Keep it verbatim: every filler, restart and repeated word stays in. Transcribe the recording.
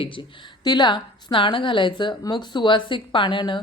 तिला स्नान घालायचं, मग सुवासिक पाण्यानं.